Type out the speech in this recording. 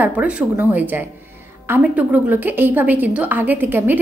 তারপরে শুকনো হয়ে যায়। আমের টুকরোগুলোকে এইভাবেই কিন্তু আগে থেকে আমি